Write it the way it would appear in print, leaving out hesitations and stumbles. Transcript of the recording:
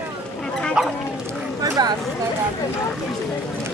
Poi basta.